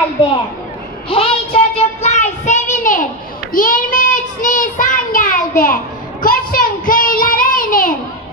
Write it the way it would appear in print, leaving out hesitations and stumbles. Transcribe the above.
Geldi. Hey çocuklar sevinin. 23 Nisan geldi. Koşun kıyılara inin.